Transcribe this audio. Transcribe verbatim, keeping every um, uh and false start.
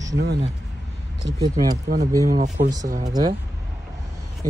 Shuni mana kirib ketmayapti, mana bemalol qo'l sig'adi.